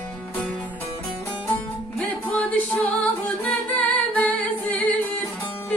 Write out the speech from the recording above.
Ne padişah ne de vezir.